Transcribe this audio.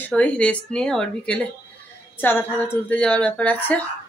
ওই রেস্ট নিয়ে আবার বিকেলে চাঁদা টাদা তুলতে যাওয়ার ব্যাপার আছে।